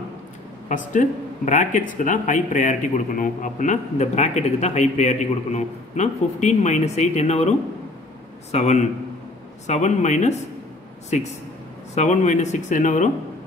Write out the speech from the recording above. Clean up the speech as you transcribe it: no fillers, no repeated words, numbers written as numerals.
First ப்ராக்கெட்ஸ்க்கு தான் high priority கொடுக்கணும். அப்படின்னா இந்த ப்ராக்கெட்டுக்கு தான் ஹை ப்ரையாரிட்டி கொடுக்கணும். அப்படின்னா 15 மைனஸ் 8 என்ன வரும்? 7. 7 minus 6, 7 minus 6 என்ன வரும்?